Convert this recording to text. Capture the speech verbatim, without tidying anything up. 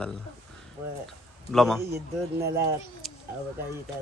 ဘလမ ယဒနလာအဝကီ။